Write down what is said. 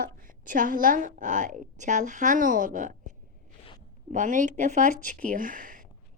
Çalhanoğlu. Bana ilk defa çıkıyor.